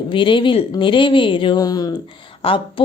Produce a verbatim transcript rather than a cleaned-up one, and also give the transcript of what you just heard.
விரைவில் நிறைவேறும். அப்போ.